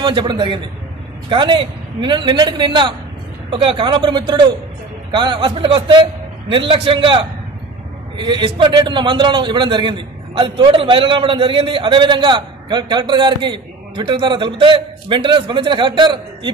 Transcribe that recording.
అని చెప్పడం జరిగింది. కానీ నిన్నటికి నిన్న ఒక ఖానాపూర్ మిత్రుడు హాస్పిటల్కి వస్తే నిర్లక్ష్యంగా ఎక్స్పైర్ డేట్ ఉన్న మందులను ఇవ్వడం జరిగింది. అది టోటల్ వైరల్ అవ్వడం జరిగింది. అదేవిధంగా కలెక్టర్ గారికి ట్విట్టర్ ద్వారా తెలిపితే వెంటనే స్పందించిన కలెక్టర్ ఈ